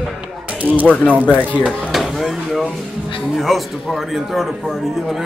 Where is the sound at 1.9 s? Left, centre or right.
Centre.